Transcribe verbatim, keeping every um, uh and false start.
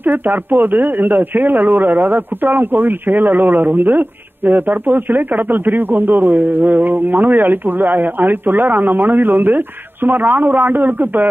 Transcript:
தற்போது இந்த செயல் அலுவலர், அதாவது குற்றாலம் கோவில் செயல் அலுவலர் வந்து தற்போது சிலை கடத்தல் பிரிவுக்கு வந்து ஒரு மனுவை அளித்துள்ள அளித்துள்ளார். அந்த மனுவில் வந்து சுமார் நானூறு ஆண்டுகளுக்கு.